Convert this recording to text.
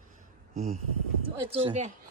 愛做个。